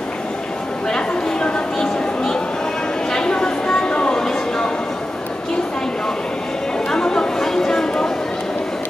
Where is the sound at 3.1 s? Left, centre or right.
Centre.